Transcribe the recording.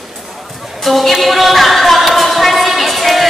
노기프로 남성부 82체급.